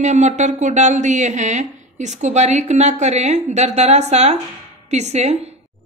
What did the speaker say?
में मटर को डाल दिए हैं। इसको बारीक ना करें, दरदरा सा पीसे।